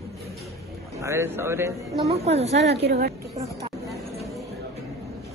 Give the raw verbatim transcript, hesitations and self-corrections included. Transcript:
A ver el sobre. Nomás cuando salga quiero ver que creo que está.